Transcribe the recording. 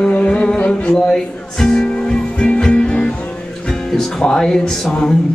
Lights, his quiet song.